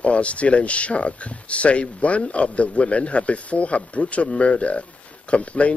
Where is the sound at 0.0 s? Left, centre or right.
Left.